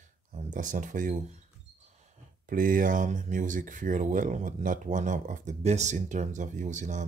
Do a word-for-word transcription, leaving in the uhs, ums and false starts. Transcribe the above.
Um, that's not for you. Play um, music fairly well, but not one of, of the best in terms of using um,